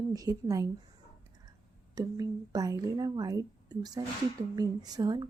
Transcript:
घेत नाही. तुम्ही पाहिलेल्या वाईट दिवसांची तुम्ही सहन.